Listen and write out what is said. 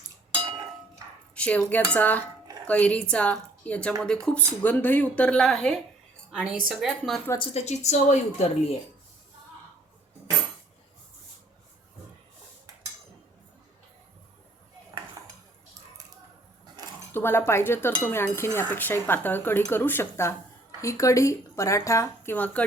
शेवग्याचा, कैरीचा याच्यामध्ये खूप सुगंधही उतरला आहे आणि सगळ्यात महत्त्वाचं त्याची चवही उतरली आहे. तुम्हाला पाहिजे तर तुम्ही आणखीन यापेक्षाही पातळ कढी करू शकता. ही कढी पराठा किंवा कढी.